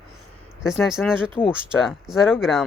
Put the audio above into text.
To jest napisane, że tłuszcze. 0 gram.